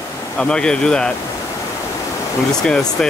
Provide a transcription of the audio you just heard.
I'm not gonna do that. I'm just gonna stay